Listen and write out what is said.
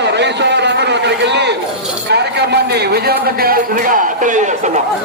రైతు సోదరులందరూ అక్కడికి వెళ్ళి కార్యక్రమాన్ని విజయవంతం చేయాల్సిందిగా తెలియజేస్తున్నాం.